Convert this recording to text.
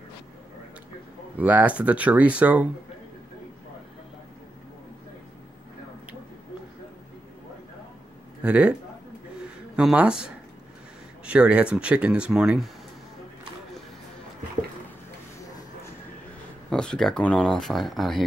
Last of the chorizo. That it? No mas? She already had some chicken this morning. What else we got going on off out here?